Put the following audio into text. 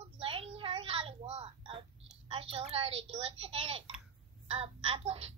Learning her how to walk. I showed her to do it, and I put.